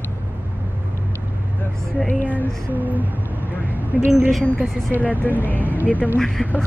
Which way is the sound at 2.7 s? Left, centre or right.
Right.